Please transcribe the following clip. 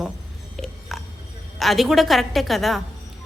అది కూడా కరెక్టే కదా.